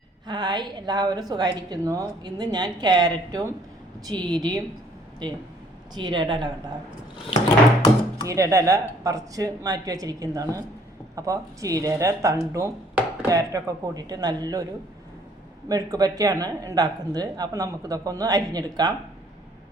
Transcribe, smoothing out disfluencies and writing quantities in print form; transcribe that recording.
Hi, എല്ലാവരും സുഖമായിരിക്കുന്നു. ഇന്ന് ഞാൻ ക്യാരറ്റും ചീരയും, ചീരയുടെ ഇല കണ്ട, ചീരയുടെ ഇല പറിച്ച് മാറ്റി വെച്ചിരിക്കുന്നതാണ്. അപ്പോൾ ചീരയുടെ തണ്ടും ക്യാരറ്റൊക്കെ കൂട്ടിയിട്ട് നല്ലൊരു മെഴുക്ക് പറ്റിയാണ് ഉണ്ടാക്കുന്നത്. അപ്പോൾ നമുക്കിതൊക്കെ ഒന്ന് അരിഞ്ഞെടുക്കാം.